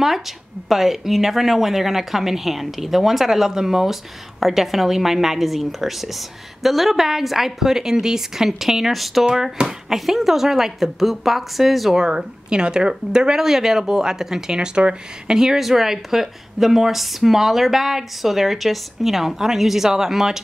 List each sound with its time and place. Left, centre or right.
0.7 s a woman's voice: centre
12.0 s speech: centre
14.8 s speech: right
15.3 s speech: centre